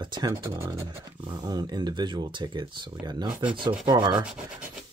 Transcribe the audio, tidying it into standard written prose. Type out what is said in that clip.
Attempt on my own individual tickets. So we got nothing so far.